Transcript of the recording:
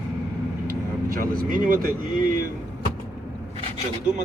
Почали змінювати і почали думати.